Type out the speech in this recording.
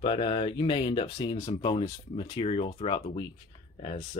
But you may end up seeing some bonus material throughout the week as